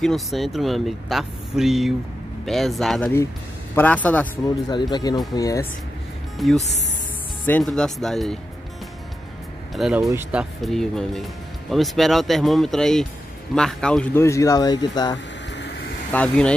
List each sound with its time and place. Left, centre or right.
0.0 s speech: centre
4.6 s speech: centre
6.3 s speech: centre
9.8 s speech: centre
15.5 s vehicle: left
16.1 s speech: centre